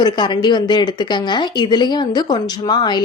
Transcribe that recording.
ஒரு கரண்டி வந்து எடுத்துக்கோங்க. இதுலேயும் வந்து கொஞ்சமாக ஆயில்.